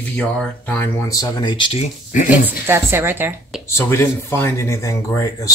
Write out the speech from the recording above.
DVR 917 HD. That's it right there. So we didn't find anything great as